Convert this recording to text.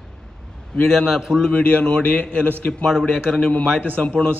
ವಿಡಿಯೋನ full video ನೋಡಿ, ಎಲ್ಲೂ ಸ್ಕಿಪ್ ಮಾಡಿಬಿಡಿ, ಯಾಕಂದರೆ ನಿಮ್ಮ ಮಾಹಿತಿ ಸಂಪೂರ್ಣ.